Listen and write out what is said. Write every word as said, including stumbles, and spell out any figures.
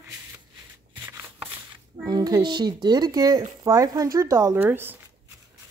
Okay, she did get five hundred dollars.